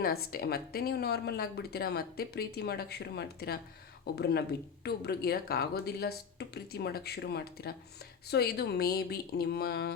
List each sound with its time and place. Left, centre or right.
0.0 s speech: left